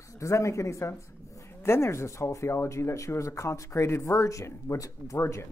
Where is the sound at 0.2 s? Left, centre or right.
Left.